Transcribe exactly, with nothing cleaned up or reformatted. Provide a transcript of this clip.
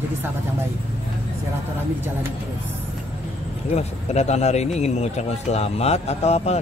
Jadi sahabat yang baik. Silaturahmi dijalani terus. Oke Mas, kedatangan hari ini ingin mengucapkan selamat atau apa?